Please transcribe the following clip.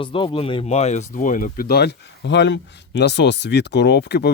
Оздоблений, має здвоєну педаль гальм, насос від коробки.